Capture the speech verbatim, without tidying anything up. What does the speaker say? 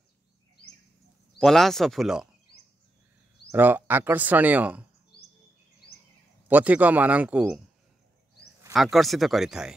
ପଲାଶ ଫୁଲର ଆକର୍ଷଣୀୟ ପଥିକମାନଙ୍କୁ ଆକର୍ଷିତ କରିଥାଏ।